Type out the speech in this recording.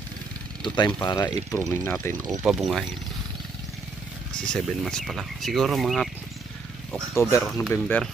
Ito time para i-pruning natin o pabungahin. Kasi 7 months pa lang. Siguro mga October or November.